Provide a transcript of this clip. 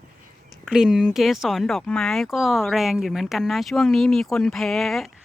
กลิ่นเกสรดอกไม้ก็แรงอยู่เหมือนกันนะ ช่วงนี้มีคนแพ้